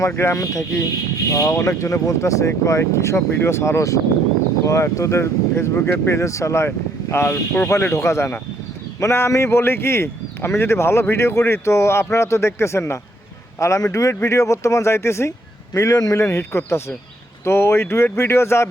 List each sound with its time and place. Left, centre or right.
0.2 s speech: left
7.9 s speech: left
15.7 s speech: left
16.1 s speech: left